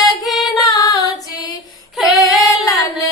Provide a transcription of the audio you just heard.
घिनाची खेलन।